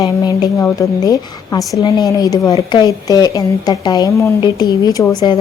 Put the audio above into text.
Time ending అవుతుంది. అసలు నేను ఇదివరకు అయితే ఎంత టైం ఉండి టీవీ చూసేదాన్ని.